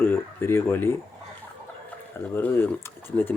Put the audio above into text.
பெரிய கோழி. அது பிறகு சின்ன சின்ன.